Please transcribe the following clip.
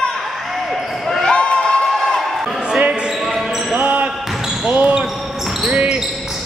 6, 5, 4, 3.